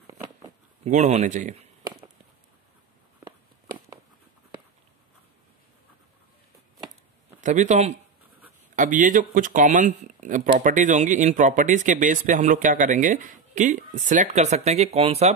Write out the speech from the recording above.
गुण होने चाहिए। तभी तो हम अब ये जो कुछ कॉमन प्रॉपर्टीज होंगी, इन प्रॉपर्टीज के बेस पे हम लोग क्या करेंगे कि सिलेक्ट कर सकते हैं कि कौन सा।